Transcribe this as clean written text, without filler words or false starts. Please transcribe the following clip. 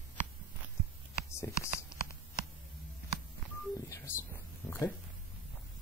6 liters. Okay.